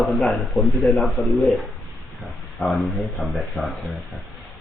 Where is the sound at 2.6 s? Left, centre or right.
Left.